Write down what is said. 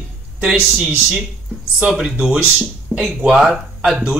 3x sobre 2 é igual a 2.